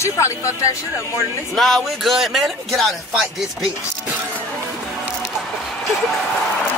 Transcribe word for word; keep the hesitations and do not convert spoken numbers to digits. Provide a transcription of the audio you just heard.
She probably fucked her shit up more than this. Nah, we good, man. Let me get out and fight this bitch.